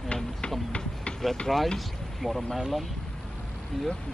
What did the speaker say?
And some red rice, watermelon here.